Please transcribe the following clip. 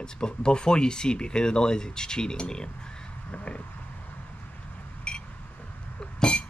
Before you see, because otherwise it's cheating, man. All right.